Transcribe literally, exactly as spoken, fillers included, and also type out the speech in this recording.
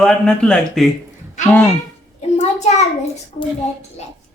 વાર નથી લાગતી. હમ. મજા આવે સ્કૂલ એટલે.